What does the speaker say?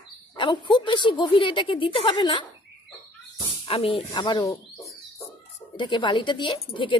এবং খুব বেশি গভীরে এটাকে দিতে হবে না। আমি আবারও এটাকে বালিটা দিয়ে ঢেকে।